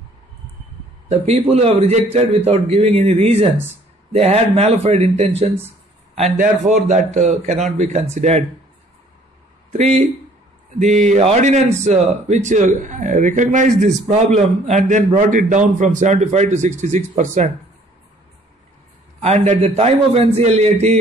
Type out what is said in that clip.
The people who have rejected without giving any reasons, they had mala fide intentions, and therefore that cannot be considered. 3. The ordinance which recognized this problem and then brought it down from 75 to 66%. And at the time of NCLAT,